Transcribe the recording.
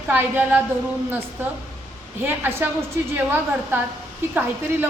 कायद्याला धरून नसतं. हे अशा गोष्टी जेव्हा घडतात की काहीतरी.